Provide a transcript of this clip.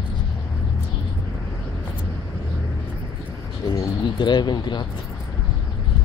In Drevengrat.